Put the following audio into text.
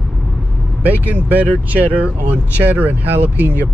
Bacon better cheddar on cheddar and jalapeno.